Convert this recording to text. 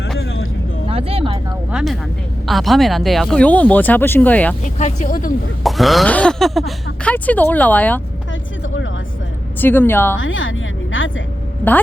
낮에 많이 나오고 밤엔 안 돼. 아, 밤엔 안 돼요. 그럼 요거 뭐 잡으신 거예요? 이 칼치 어등도. 칼치도 올라와요? 칼치도 올라왔어요. 지금요? 아니, 낮에.